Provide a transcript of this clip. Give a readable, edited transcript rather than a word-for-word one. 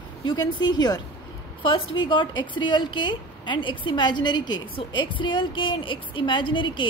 You can see here, first we got x real k and x imaginary k. So x real k and x imaginary k,